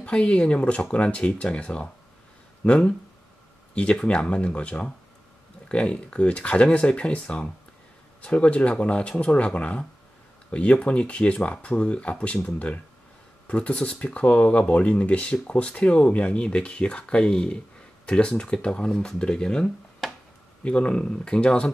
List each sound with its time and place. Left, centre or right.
0.0 s speech: left
20.0 s a sound: centre
20.6 s speech: left